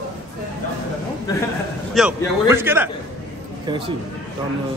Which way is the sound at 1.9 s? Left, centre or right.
Centre.